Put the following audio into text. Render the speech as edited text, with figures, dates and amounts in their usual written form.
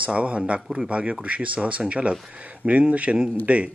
असं आवाहन नागपूर विभागीय कृषी सहसंचालक मिलिंद शेंडे.